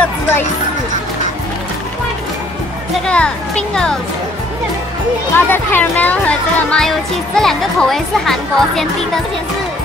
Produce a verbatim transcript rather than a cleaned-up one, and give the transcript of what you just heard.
值得一试。这个 Pringles、Butter Caramel 和这个 Mayo Cheese 这两个口味是韩国限定的，这是。